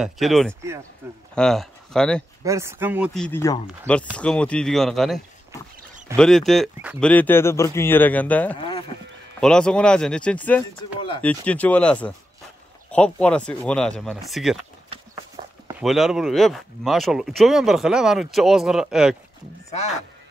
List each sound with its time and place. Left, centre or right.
0.0 s speech: centre
2.4 s speech: centre
3.3 s speech: centre
8.5 s speech: centre
9.4 s speech: centre
14.9 s walk: centre
15.8 s speech: centre